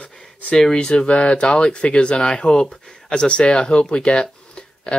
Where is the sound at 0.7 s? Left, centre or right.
Left.